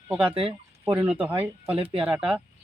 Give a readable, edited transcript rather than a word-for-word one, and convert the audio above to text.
পোকাতে পরিণত হয়, ফলে পেয়ারাটা।